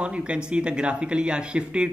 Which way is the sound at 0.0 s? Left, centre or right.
Right.